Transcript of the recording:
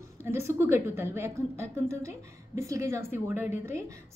ಅಂದರೆ ಸುಕ್ಕುಗಟ್ಟುತ್ತಲ್ವ, ಯಾಕಂತಂದರೆ ಬಿಸಿಲಿಗೆ ಜಾಸ್ತಿ ಓಡಾಡಿದರೆ.